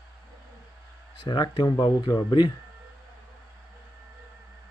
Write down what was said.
Será que tem um baú que eu abri?